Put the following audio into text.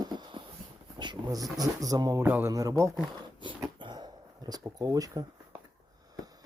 Що ми замовляли на рибалку. Розпаковочка.